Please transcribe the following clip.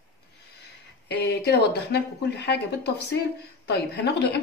كده وضحنا لكم كل حاجة بالتفصيل. طيب هناخده إمتى؟